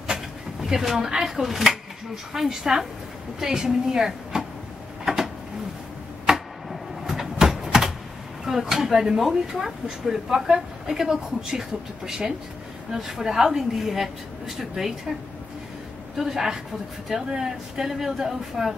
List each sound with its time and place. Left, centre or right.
0.0 s speech: centre
5.0 s a sound: centre
8.5 s speech: centre
16.2 s speech: centre